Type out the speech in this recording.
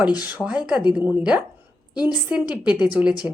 সহায়িকা দিদিমণিরা ইনসেন্টিভ পেতে চলেছেন।